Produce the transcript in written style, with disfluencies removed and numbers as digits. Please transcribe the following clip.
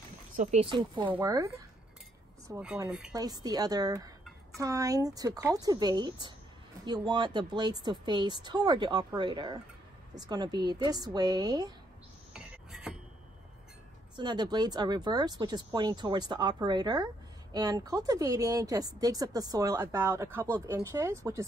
So facing forward. So we'll go ahead and place the other tine. To cultivate, you want the blades to face toward the operator. It's going to be this way. So now the blades are reversed, which is pointing towards the operator. And cultivating just digs up the soil about a couple of inches, which is